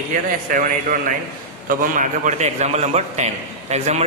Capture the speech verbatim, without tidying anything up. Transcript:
लिया था seven eight और नाइन। तो अब हम आगे बढ़ते हैं example number ten. तो एग्जाम्पल।